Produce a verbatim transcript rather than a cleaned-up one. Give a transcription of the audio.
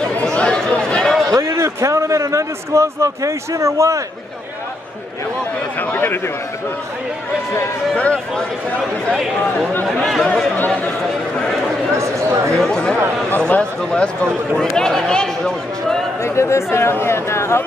What are you gonna do, count them at an undisclosed location or what? That's how we're gonna do it. Verify the count is accurate. I mean, up to now, the last, the last vote were for the national delegates, right? They did this in, in uh,